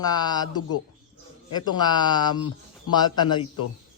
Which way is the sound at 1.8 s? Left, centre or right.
Centre.